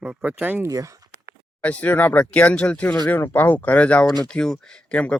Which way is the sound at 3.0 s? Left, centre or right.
Left.